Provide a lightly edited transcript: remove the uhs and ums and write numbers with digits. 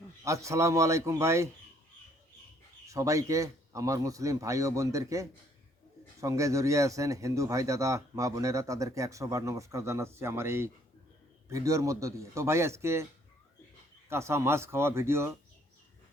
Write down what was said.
আসসালামু আলাইকুম ভাই সবাইকে, আমার মুসলিম ভাই ও বোনদেরকে, সঙ্গে জড়িয়ে আছেন হিন্দু ভাই দাদা মা বোনেরা, তাদেরকে 100 বার নমস্কার জানাচ্ছি আমার এই ভিডিওর মধ্য দিয়ে। তো ভাই আজকে কাঁচা মাছ খাওয়া ভিডিও।